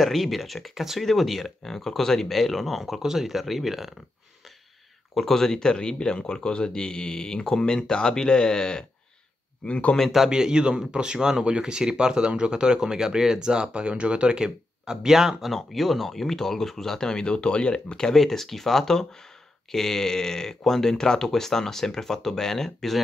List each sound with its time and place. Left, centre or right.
0.0 s speech: centre
5.1 s speech: centre
9.7 s speech: left
10.3 s speech: centre
15.5 s speech: centre; by 17.9 s left
17.9 s speech: centre